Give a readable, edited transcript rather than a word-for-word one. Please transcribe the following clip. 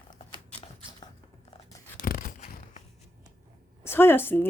서였습니다.